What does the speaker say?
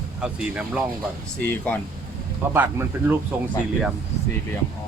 เอาสีน้ำร่องก่อน สี่ก่อน เพราะบัตรมันเป็นรูปทรงสี่เหลี่ยม สี่เหลี่ยมอ๋อ